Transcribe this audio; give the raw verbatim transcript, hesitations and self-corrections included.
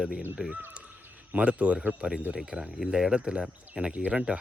என்று மருத்துவர்கள் பரிந்துரைக்கிறாங்க. இந்த இடத்துல எனக்கு இரண்டு.